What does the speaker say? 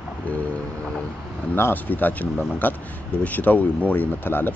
እና ፊታችንን በመንካት የበሽታው more የመተላለፍ።